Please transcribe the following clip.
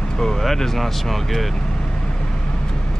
Oh, that does not smell good.